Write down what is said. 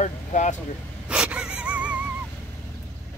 Passenger.